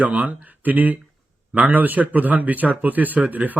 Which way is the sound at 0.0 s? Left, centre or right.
Right.